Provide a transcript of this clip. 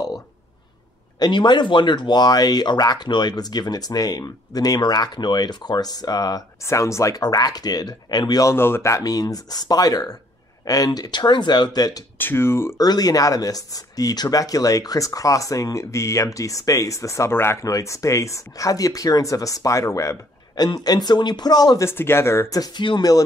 And you might have wondered why arachnoid was given its name. The name arachnoid, of course, sounds like arachnid, and we all know that that means spider. And it turns out that to early anatomists, the trabeculae crisscrossing the empty space, the subarachnoid space, had the appearance of a spider web. And so when you put all of this together, it's a few